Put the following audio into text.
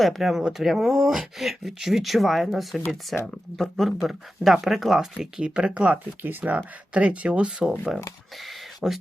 Я прямо от прямо о, відчуваю на собі це. Бр-бр-бр. Да, переклад якийсь на треті особи. Ось.